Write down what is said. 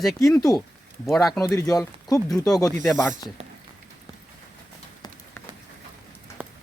কিন্তু বরাক নদীর জল খুব দ্রুত গতিতে বাড়ছে।